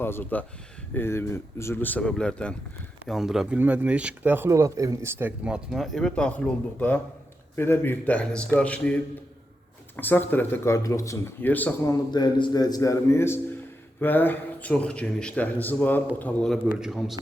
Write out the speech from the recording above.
Hazırda üzürlü səbəblərdən yandıra bilmədik. Daxil olaq evin iç təqdimatına. Evə daxil olduqda belə bir dəhliz qarşılayır. Sağ tərəfdə qardırob üçün yer saxlanılıb, dəyərli izləyicilərimiz, və çox geniş dəhlizi var. Otaqlara bölgü hamısı.